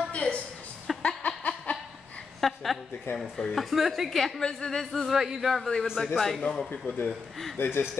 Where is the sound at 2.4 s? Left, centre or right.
Centre.